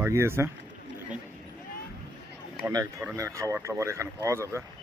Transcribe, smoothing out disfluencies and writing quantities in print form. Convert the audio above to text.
লাগিয়েছে, দেখুন অনেক ধরনের খাবার টাবার এখানে পাওয়া যাবে।